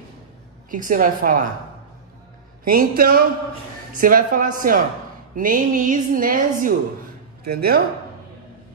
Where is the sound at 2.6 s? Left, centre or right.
Right.